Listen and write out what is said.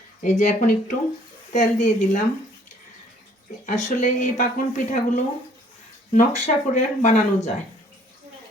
এই যে এখন একটু তেল দিয়ে দিলাম। আসলে এই পাকন পিঠাগুলো নকশা করে বানানো যায়।